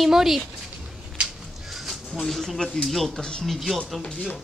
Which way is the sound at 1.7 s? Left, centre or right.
Centre.